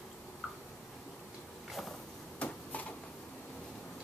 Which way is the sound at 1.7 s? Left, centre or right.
Centre.